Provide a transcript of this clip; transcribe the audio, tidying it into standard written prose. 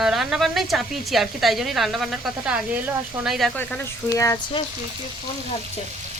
রান্নাবান্নাই চাপিয়েছি আর কি, তাই জন্যই রান্নাবান্নার কথাটা আগে এলো। আর সোনাই দেখো এখানে শুয়ে আছে, শুয়ে শুয়ে ফোন ঘাটছে।